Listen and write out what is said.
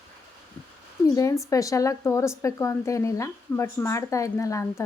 ಇದೇನು ಸ್ಪೆಷಲಾಗಿ ತೋರಿಸ್ಬೇಕು ಅಂತೇನಿಲ್ಲ, ಬಟ್ ಮಾಡ್ತಾ ಇದ್ನಲ್ಲ ಅಂತ.